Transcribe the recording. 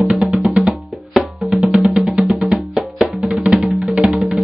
(no speech)